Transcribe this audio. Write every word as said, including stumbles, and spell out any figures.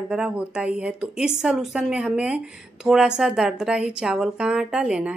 दरदरा होता ही है। तो इस सलूशन में हमें थोड़ा सा दरदरा ही चावल का आटा लेना है।